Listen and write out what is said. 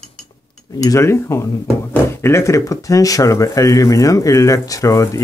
Usually, electric potential of aluminum electrode.